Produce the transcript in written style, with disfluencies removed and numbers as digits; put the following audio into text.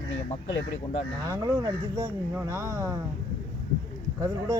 நீங்கள் மக்கள் எப்படி கொண்டாடுனீங்க? நாங்களும் நடிச்சுட்டு தான் செஞ்சோம். நான் கதிர் கூட.